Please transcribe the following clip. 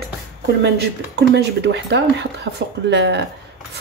كل ما نجبد وحده نحطها فوق.